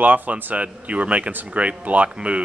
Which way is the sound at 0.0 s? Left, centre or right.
Right.